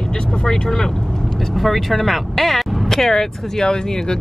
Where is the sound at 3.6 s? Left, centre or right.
Left.